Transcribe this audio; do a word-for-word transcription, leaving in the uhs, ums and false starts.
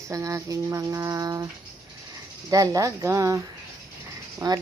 Ang aking mga dalaga. Mga.